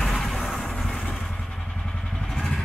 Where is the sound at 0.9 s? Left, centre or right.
Left.